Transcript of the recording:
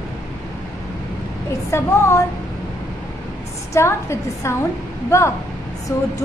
It's a ball. Start with the sound B. So